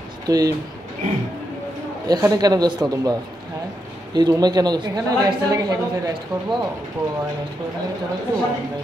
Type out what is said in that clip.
তো এখানে কেন গেছলা তোমরা? হ্যাঁ, এই রুমে কেন গেছো? এখানে রেস্ট লেগে হ্যাঁ, রেস্ট করবো, রেস্ট করে চলো একটু। আমরা।